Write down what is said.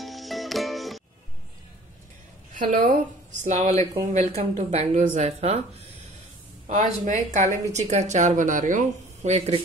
Hello अस्सलाम वालेकुम, welcome to Bangalore Zayka. आज मैं काले मिर्ची का अचार बना रही हूँ। वो एक।